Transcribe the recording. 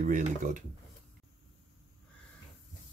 Really good.